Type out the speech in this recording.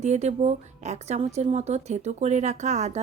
দিয়ে দেব 1 চামচের মতো থেতো করে রাখা আদা।